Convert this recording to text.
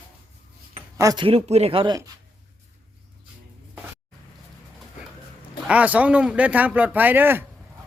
เอาถือลูกปืนให้เขาด้วย สองหนุ่มเดินทางปลอดภัยเด้อ